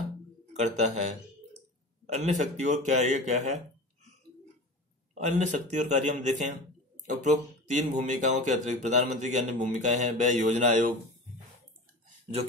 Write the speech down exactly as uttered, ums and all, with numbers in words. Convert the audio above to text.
करता है। अन्य शक्ति और कार्य क्या है? अन्य शक्ति और कार्य हम देखें, उपरोक्त तीन भूमिकाओं के अतिरिक्त प्रधानमंत्री की अन्य भूमिकाएं हैं। वह योजना आयोग जो।